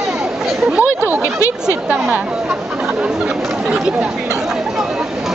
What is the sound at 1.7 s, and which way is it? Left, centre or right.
Speech, centre.